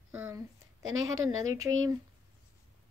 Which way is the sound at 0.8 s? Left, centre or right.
Right.